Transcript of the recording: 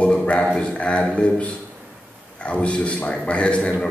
The rappers' ad libs, I was just like, my hair standing up.